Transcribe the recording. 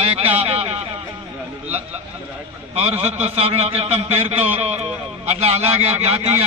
యొక్క పౌరసత్వ సవరణ చట్టం పేరుతో అట్లా అలాగే జాతీయ.